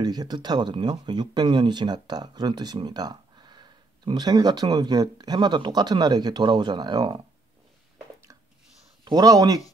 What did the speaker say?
이렇게 뜻하거든요. 600년이 지났다 그런 뜻입니다. 뭐 생일 같은 건 이렇게 해마다 똑같은 날에 이렇게 돌아오잖아요. 돌아오니.